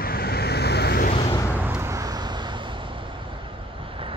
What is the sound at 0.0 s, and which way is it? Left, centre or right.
Vehicle, left.